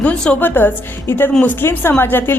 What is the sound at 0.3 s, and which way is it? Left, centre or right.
A woman's voice, left.